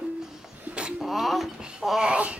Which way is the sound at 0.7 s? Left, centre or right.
Centre.